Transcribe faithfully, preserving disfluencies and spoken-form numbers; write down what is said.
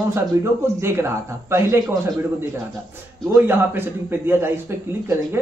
कौन सा वीडियो को देख रहा था, पहले कौन सा वीडियो को देख रहा था, वो यहाँ पे सेटिंग पे दिया गया। इस पे क्लिक करेंगे।